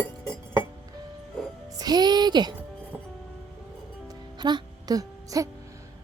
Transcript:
세 개. 하나, 둘, 셋.